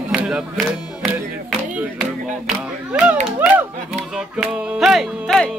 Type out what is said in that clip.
J'ai la peine, mais il faut que je m'en aille. Mais bon encore. Hey, hey.